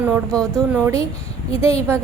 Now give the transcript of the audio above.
ನೋಡ್ಬೋದು. ನೋಡಿ, ಇದೇ ಇವಾಗ.